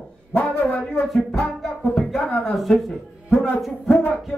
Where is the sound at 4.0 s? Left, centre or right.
Left.